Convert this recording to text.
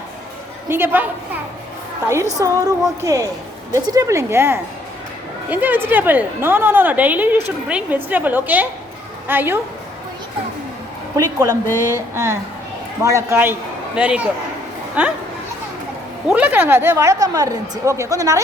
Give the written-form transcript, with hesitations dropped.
நீங்கள் எப்போ? தயிர் சோறு ஓகே. வெஜிடபிள் எங்கே? எங்கே vegetable? No, no, no, no. Daily you should bring vegetable, okay? ஐயோ, புளிக்குழம்பு, ஆ, வாழைக்காய், வெரி குட். ஆ, உருளைக்கிழங்கு, அது வாழைக்காய் மாதிரி இருந்துச்சு. ஓகே, கொஞ்சம் நிறைய.